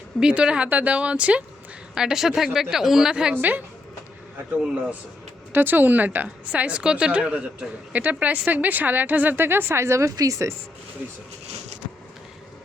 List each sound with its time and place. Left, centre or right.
0.2 s a woman's voice: centre
2.0 s speech: centre
3.3 s a woman's voice: right
5.5 s a woman's voice: right